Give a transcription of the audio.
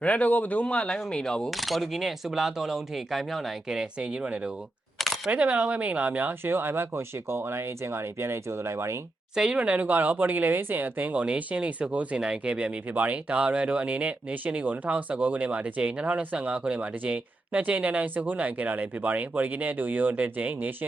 ရိုနယ်ဒိုကိုဘယ်သူမှလိုက်မမီတော့ဘူး။ပေါ်တူဂီနဲ့စူပလာသုံးလုံးထိကင်မြောက်နိုင်ခဲ့တဲ့စိန်ကြီးရိုနယ်ဒို။ပရိသတ်များအားလုံးပဲမင်္ဂလာများရွှေရုပ်အိုင်ဘတ်ခွန်ရှိကုန်းအွန်လိုင်းအေဂျင့်ကနေပြန်လည်ကြိုဆိုလိုက်ပါတယ်။စေကြီးရိုနယ်ဒိုကတော့ပေါ်တူဂီလက်ရွေးစင်အသင်းကို Nation League ဆွတ်ခူးစေနိုင်ခဲ့ပြန်ပြီဖြစ်ပါတယ်။ဒါဟာရိုနယ်ဒိုအနေနဲ့ Nation League ကို2019ခုနှစ်မှာတစ်ကြိမ်2025ခုနှစ်မှာတစ်ကြိမ်နှစ်ကြိမ်တိုင်တိုင်ဆွတ်ခူးနိုင်ခဲ့တာလည်းဖြစ်ပါတယ်။ပေါ်တူဂီနဲ့အတူယူရိုတစ်ကြိမ် Nation